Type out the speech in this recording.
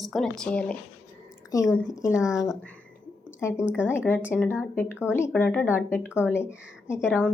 చేసుకొని వచ్చేయాలి. ఇగోండి, ఇలా అయిపోయింది కదా. ఇక్కడ చిన్న డాట్ పెట్టుకోవాలి, ఇక్కడ డాట్ పెట్టుకోవాలి. అయితే రౌండ్.